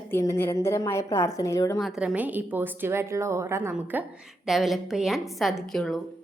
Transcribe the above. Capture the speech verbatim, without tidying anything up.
ശക്തിയുണ്ട്. നിരന്തരമായ പ്രാർത്ഥനയിലൂടെ മാത്രമേ ഈ പോസിറ്റീവായിട്ടുള്ള ഓറ നമുക്ക് ഡെവലപ്പ് ചെയ്യാൻ സാധിക്കുകയുള്ളൂ.